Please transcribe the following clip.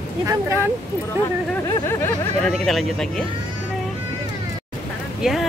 Hitam kan? Ya, nanti kita lanjut lagi ya. Ya.